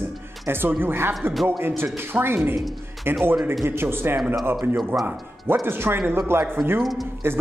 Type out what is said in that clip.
And so you have to go into training in order to get your stamina up in your grind. What does training look like for you? Is